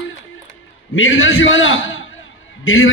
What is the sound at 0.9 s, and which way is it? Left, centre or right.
Speech, left.